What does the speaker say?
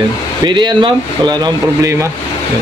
Pwede yan, ma'am. Wala namang problema.